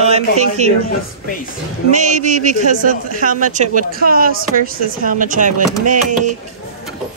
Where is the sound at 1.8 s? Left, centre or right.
Right.